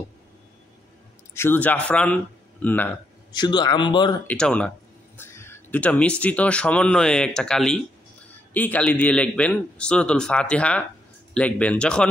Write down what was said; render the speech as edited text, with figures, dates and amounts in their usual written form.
শুধু জাফরান না, শুধু আম্বর এটাও না, দুটা মিশ্রিত সমন্বয়ে একটা কালি। এই কালি দিয়ে লিখবেন সূরাতুল ফাতিহা লিখবেন। যখন